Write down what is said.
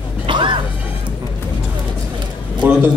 この点。